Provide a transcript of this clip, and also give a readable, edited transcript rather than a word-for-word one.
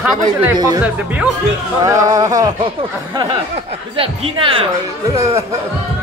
How much like from the bill? Wow. This is peanut. Look at that.